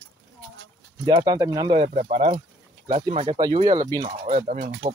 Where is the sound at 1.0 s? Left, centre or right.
Centre.